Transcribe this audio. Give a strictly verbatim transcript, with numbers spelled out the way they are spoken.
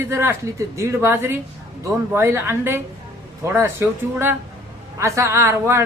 जर असली तर दीड बाजरी, दोन बॉईल अंडे, थोडा शेवचिवडा असा आहार वाढ.